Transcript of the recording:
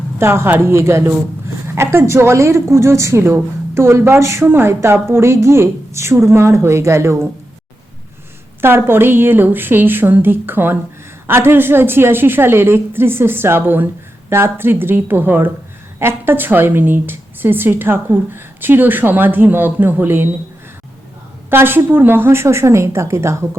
তা হারিয়ে গেল। একটা জলের কুজো ছিল, তোলবার সময় তা পড়ে গিয়ে চুরমার হয়ে গেল। তারপরেই এলো সেই সন্ধিক্ষণ, 1886 সালের 31শে শ্রাবণ, রাত্রি দ্বিপ্রহর 1টা 6 মিনিট। শ্রী শ্রী ঠাকুর চিরসমাধিমগ্ন হলেন। কাশীপুর মহাশ্মশানে তাকে দাহ।